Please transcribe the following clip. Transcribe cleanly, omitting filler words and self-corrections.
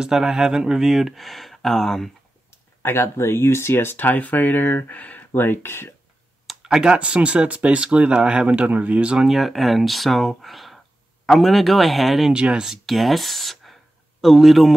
That I haven't reviewed. I got the UCS TIE Fighter. Like, I got some sets basically that I haven't done reviews on yet, and so I'm gonna go ahead and just guess a little.